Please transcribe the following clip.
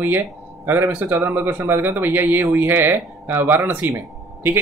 हुई है? अगर हम 114 नंबर क्वेश्चन बात करें तो भैया ये हुई है वाराणसी में, ठीक है।